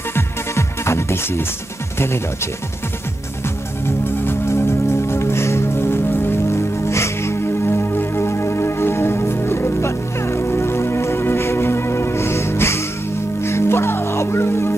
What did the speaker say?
And this is Telenoche.